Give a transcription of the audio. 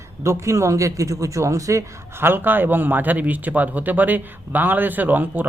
দক্ষিণবঙ্গের কিছু কিছু অংশে হালকা এবং মাঝারি বৃষ্টিপাত হতে পারে। বাংলাদেশের রংপুর,